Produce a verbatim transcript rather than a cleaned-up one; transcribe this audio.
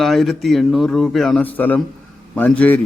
ആയിരത്തി എണ്ണൂറ് രൂപയാണ്. സ്ഥലം മഞ്ചേരി.